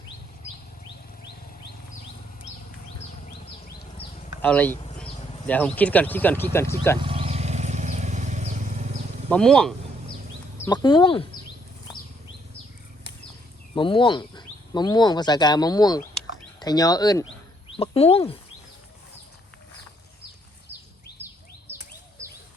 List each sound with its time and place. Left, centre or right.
4.4 s speech: centre
7.0 s vehicle: centre
9.3 s speech: centre
10.6 s speech: centre
13.7 s speech: centre
21.2 s a sound: centre